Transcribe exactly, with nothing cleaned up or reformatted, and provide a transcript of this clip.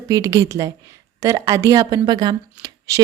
पीठ घेतलं आहे. तर आधी आपण बघा.